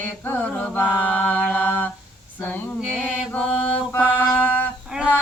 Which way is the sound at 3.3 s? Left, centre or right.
Left.